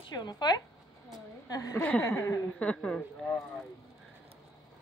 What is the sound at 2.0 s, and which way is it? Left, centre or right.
Speech, left.